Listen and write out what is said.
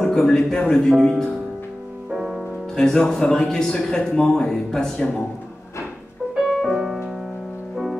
Comme les perles d'une huître, trésor fabriqué secrètement et patiemment.